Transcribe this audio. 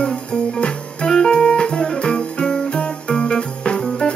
(no speech)